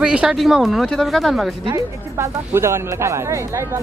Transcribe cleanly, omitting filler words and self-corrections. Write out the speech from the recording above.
स्टार्टिङमा हुनुहुन्थ्यो, तपाईँ कहाँ जानुभएको थियो दिदी? पूजा गर्ने बेला कहाँ भएको?